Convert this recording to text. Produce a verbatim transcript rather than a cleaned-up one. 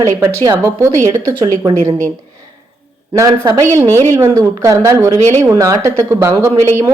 பற்றி அவ்வப்போது எடுத்துச் சொல்லிக் கொண்டிருந்தேன். நான் சபையில் நேரில் வந்து உட்கார்ந்தால் ஒருவேளை உன் ஆட்டத்துக்கு பங்கம் விளையுமோ?